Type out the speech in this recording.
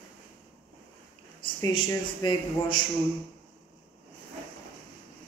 Spacious big washroom.